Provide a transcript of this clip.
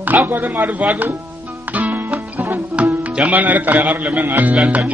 A ko de Madu Fatu. Jamana re kare xar le men Atlanta,